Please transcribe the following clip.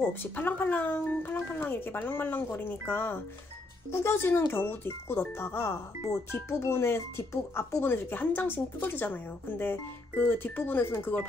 없이 팔랑팔랑 팔랑팔랑 이렇게 말랑말랑 거리니까 구겨지는 경우도 있고, 넣다가 뭐 앞부분에서 이렇게 한 장씩 뜯어지잖아요. 근데 그 뒷부분에서는 그걸